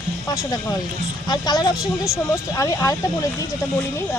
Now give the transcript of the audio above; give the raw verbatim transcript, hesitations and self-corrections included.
পাঁচশো টাকা অনলি। আর colour option কিন্তু সমস্ত, আমি আরেকটা বলে দিই যেটা বলিনি।